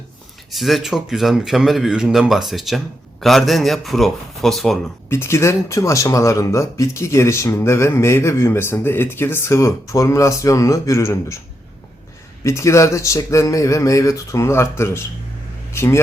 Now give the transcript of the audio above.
Size çok güzel, mükemmel bir üründen bahsedeceğim. Gardenia Pro fosforlu. Bitkilerin tüm aşamalarında, bitki gelişiminde ve meyve büyümesinde etkili sıvı formülasyonlu bir üründür. Bitkilerde çiçeklenmeyi ve meyve tutumunu arttırır. Kimya